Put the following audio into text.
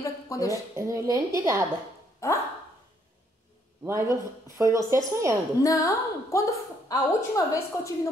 Quando eu não lembro de nada. Hã? Mas foi você sonhando. Não, quando a última vez que eu tive no